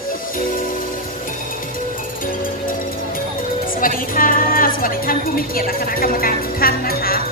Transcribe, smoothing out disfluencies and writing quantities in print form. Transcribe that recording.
สวัสดีค่ะ สวัสดีท่านผู้มีเกียรติและคณะกรรมการทุกท่านนะคะ